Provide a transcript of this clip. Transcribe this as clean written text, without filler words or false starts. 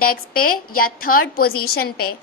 Index पे या third position पे।